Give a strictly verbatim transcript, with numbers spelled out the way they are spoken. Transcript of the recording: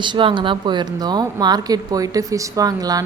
Fish வாங்க தான் போயிருந்தோம். மார்க்கெட் போயிட்டு ஃபிஷ் வாங்கலான்னு.